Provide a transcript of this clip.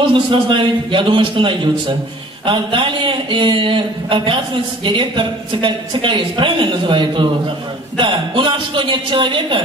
Возглавить, я думаю, что найдется. А далее обязанность директор ЦКС, правильно я называю эту? Да. У нас что, нет человека?